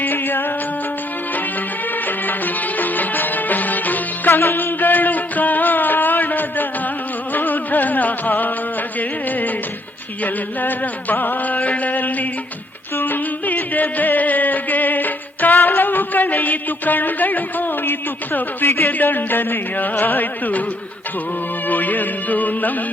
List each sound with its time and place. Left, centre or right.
0.0 s music: left
2.0 s music: left
21.7 s music: left